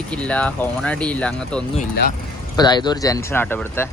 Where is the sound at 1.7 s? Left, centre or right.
Left.